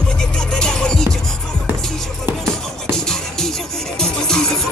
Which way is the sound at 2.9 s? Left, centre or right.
Centre.